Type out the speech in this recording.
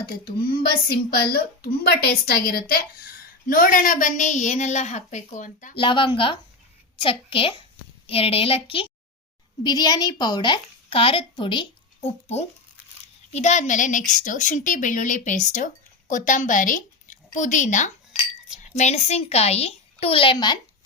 ಮತ್ತು ತುಂಬ ಸಿಂಪಲ್ಲು, ತುಂಬ ಟೇಸ್ಟಾಗಿರುತ್ತೆ. ನೋಡೋಣ ಬನ್ನಿ ಏನೆಲ್ಲ ಹಾಕಬೇಕು ಅಂತ. ಲವಂಗ, ಚಕ್ಕೆ, 2 ಏಲಕ್ಕಿ, ಬಿರಿಯಾನಿ ಪೌಡರ್, ಖಾರದ ಪುಡಿ, ಉಪ್ಪು. ಇದಾದಮೇಲೆ ನೆಕ್ಸ್ಟು ಶುಂಠಿ ಬೆಳ್ಳುಳ್ಳಿ ಪೇಸ್ಟು, ಕೊತ್ತಂಬರಿ, ಪುದೀನ, ಮೆಣಸಿನ್ಕಾಯಿ, 2 ಲೆಮನ್.